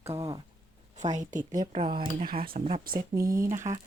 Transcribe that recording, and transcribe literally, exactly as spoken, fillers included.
ก็ ไฟติดเรียบร้อยนะคะสำหรับเซตนี้นะคะ